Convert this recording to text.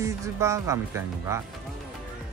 ーズバーガーみたいのが。